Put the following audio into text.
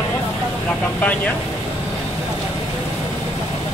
La campaña.